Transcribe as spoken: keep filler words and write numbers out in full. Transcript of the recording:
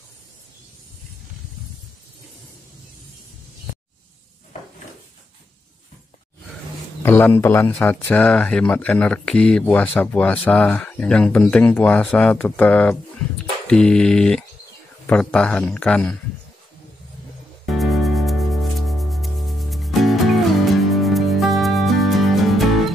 Pelan-pelan saja, hemat energi puasa-puasa. Yang penting puasa tetap dipertahankan.